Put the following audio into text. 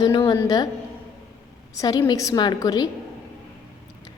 ಅದನ್ನು ಒಂದು ಸರಿ ಮಿಕ್ಸ್ ಮಾಡ್ಕೊರಿ.